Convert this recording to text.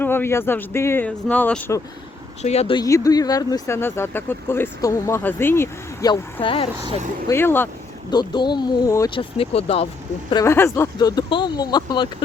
Я завжди знала, що я доїду і вернуся назад. Так от колись в тому магазині я вперше купила додому часникодавку. Привезла додому, мама каже.